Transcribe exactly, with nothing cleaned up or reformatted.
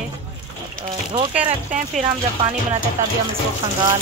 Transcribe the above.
धो के रखते हैं, फिर हम जब पानी बनाते हैं तभी हम इसको खंगाल।